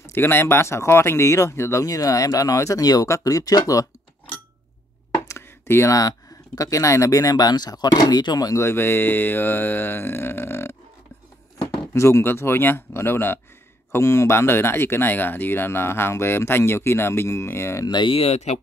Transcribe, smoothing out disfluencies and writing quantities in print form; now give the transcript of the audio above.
Thì cái này em bán xả kho thanh lý thôi, giống như là em đã nói rất nhiều các clip trước rồi. Thì là các cái này là bên em bán xả kho thanh lý cho mọi người về dùng thôi nhá. Còn đâu là không bán đời lãi gì cái này cả. Thì là hàng về âm thanh nhiều khi là mình lấy theo.